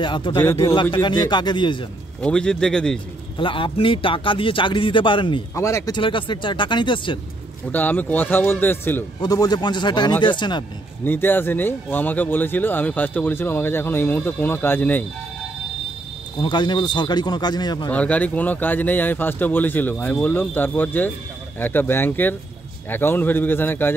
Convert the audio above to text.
এত টাকা, 1.5 লাখ টাকা নিয়ে কাকে দিয়েছেন? অভিজিৎ দেখে দিয়েছি। তাহলে আপনি টাকা দিয়ে চাকরি দিতে পারেননি, আবার একটা ছেলের কাছ থেকে টাকা নিতে এসছেন? ওটা আমি কথা বলতে এসেছিল। ও তো বলছে 50,000 টাকা নিতে এসছেন আপনি। নিতে আসেনি, ও আমাকে বলেছিল, আমি ফার্স্টে বলেছিলাম আমার কাছে এখন এই মুহূর্তে কোনো কাজ নেই। কোনো কাজ নেই বলে সরকারি কোনো কাজ নেই আপনার? সরকারি কোনো কাজ নেই, আমি ফার্স্টে বলেছিলাম। আমি বললাম তারপর যে একটা ব্যাংকের অ্যাকাউন্ট ভেরিফিকেশানের কাজ।